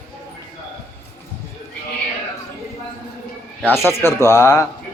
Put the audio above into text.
हे असाच करतो हा.